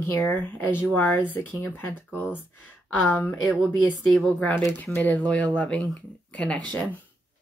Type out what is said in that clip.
Here, as you are as the King of Pentacles. It will be a stable, grounded, committed, loyal, loving connection.